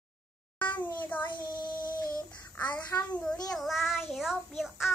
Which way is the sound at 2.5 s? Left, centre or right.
Centre.